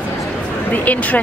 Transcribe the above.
The